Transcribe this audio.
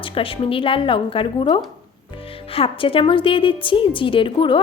কাশ্মীরি লাল লঙ্কার গুঁড়ো, হাফ চা চামচ দিয়ে দিচ্ছি জিরের গুঁড়ো।